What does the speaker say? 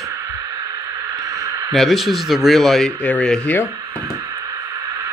Now this is the relay area here.